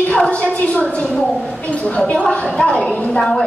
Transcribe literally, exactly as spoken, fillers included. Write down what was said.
依靠这些技术的进步，并组合变化很大的语音单位。